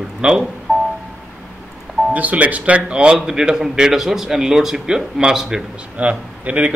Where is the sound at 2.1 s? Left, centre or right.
Right.